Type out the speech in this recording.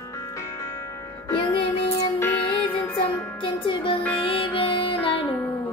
You give me a reason, something to believe in, I know.